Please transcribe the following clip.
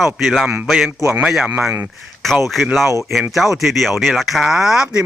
ปีลำบ่เห็นกวงมายามมัง เข้าขึ้นเล่าเห็นเจ้าทีเดียวนี่ล่ะครับนี่